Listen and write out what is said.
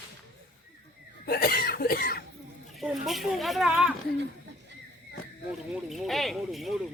மூடு மூடு மூடு மூடு மூடு.